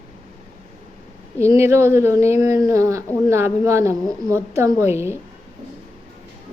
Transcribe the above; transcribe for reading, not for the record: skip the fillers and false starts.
ఇన్ని రోజులు నీ మీద ఉన్న అభిమానము మొత్తం పోయి.